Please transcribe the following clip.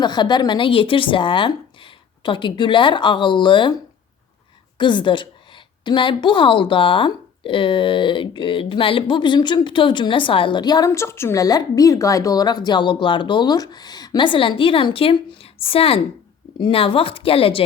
Və xəbər mənə yetirsə, tutaq ki, Gülər ağıllı qızdır. Deməli, bu halda deməli, bu bizim üçün bütöv cümlə sayılır. Yarımçıq cümlələr bir qayda olaraq dialoqlarda olur. Məsələn, deyirəm ki, sən nə vaxt gələcəksən?